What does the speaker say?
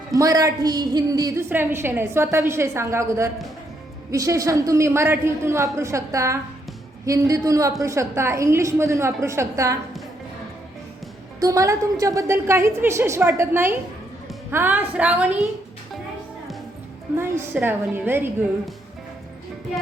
मराठी, हिंदी, दुसऱ्या विषय नाही, स्वतः विषय सांगा अगोदर. विशेषण तुम्ही मराठीतून वापरू शकता, हिंदीतून वापरू शकता, इंग्लिशमधून वापरू शकता. तुम्हाला तुमच्याबद्दल काहीच विशेष वाटत नाही? हां श्रावणी? नाही श्रावणी, व्हेरी गुड.